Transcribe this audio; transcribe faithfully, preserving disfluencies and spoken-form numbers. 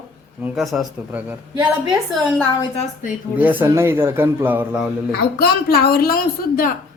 मग कसा असतो प्रकार? याला बेसन लावायचं असतंय थोडं. बेसन नाही, त्याला कॉर्नफ्लॉवर लावलेलं आहे. अहो, कॉर्नफ्लावर लावून सुद्धा.